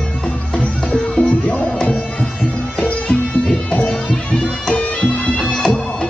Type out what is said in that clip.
Yo.